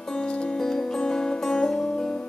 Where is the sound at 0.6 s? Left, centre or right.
Centre.